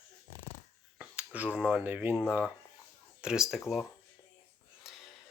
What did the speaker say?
Журнальний. Він на три стекла.